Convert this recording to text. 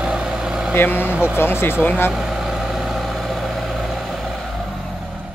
M6240 ครับ